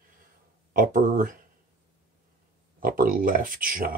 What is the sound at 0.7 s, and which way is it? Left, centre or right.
Speech, right.